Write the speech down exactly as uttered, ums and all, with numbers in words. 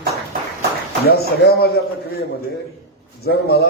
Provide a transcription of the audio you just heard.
या सगळ्या माझ्या प्रक्रियेमध्ये जर मला.